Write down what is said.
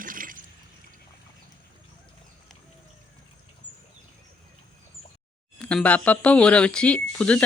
நம்ம அப்பப்போ ஊற வச்சு புது.